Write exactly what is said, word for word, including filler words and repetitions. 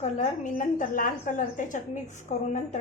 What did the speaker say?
Colour मी नंतर लाल colour त्याच्यात मिक्स करून नंतर.